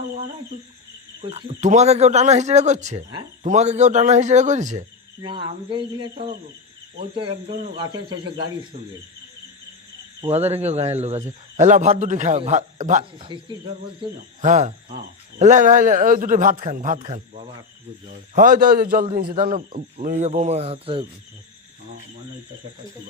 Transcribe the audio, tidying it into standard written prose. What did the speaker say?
ওরা তো করছে। তোমাকে কেউ টানা হিচড়ে করছে? হ্যাঁ? তোমাকে কেউ টানা হিচড়ে করেছে? না, আমাদের এগুলো তো ওই তো একজন আছে, সে গাড়ির সঙ্গে। ওদের কেউ গাঁয়ের লোক আছে। এলা ভাত দুটি খা, ভাত ভাত। সৃষ্টিধর বলছে না? হ্যাঁ। হ্যাঁ। না না, ওই দুটি ভাত খান, ভাত খান। বাবা, একটু জল। হয়তো ওই যে জল দিয়েছে, তাহলে ইয়ে বৌমা হাতে। হ্যাঁ, মনে হইতেছে একটা।